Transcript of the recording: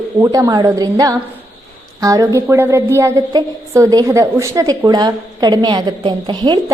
ಊಟ ಮಾಡೋದ್ರಿಂದ ಆರೋಗ್ಯ ಕೂಡ ವೃದ್ಧಿಯಾಗುತ್ತೆ. ಸೊ ದೇಹದ ಉಷ್ಣತೆ ಕೂಡ ಕಡಿಮೆ ಆಗುತ್ತೆ ಅಂತ ಹೇಳ್ತಾ.